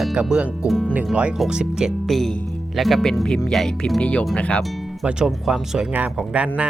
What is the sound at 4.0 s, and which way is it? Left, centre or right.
Speech, left.